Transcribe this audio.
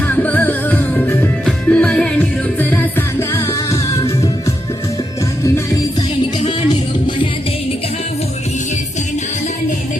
मह्या निरोप जरा सांगा. त्या किनारी जाईन का निरोप मह्या देईन का, होळी ये सणाला नेलं.